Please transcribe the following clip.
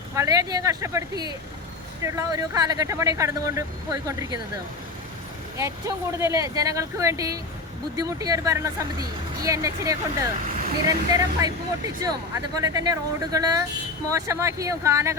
വളരെയധികം കഷ്ടപ്പെടുത്തിയിട്ടുള്ള ഒരു കാലഘട്ടമാണ് ഈ കടന്നുകൊണ്ട് പോയിക്കൊണ്ടിരിക്കുന്നത്. ഏറ്റവും കൂടുതൽ ജനങ്ങൾക്ക് വേണ്ടി ബുദ്ധിമുട്ടിയ ഒരു ഭരണസമിതി ഈ NHനെ കൊണ്ട് നിരന്തരം പൈപ്പ് പൊട്ടിച്ചും അതുപോലെ തന്നെ റോഡുകൾ മോശമാക്കിയും.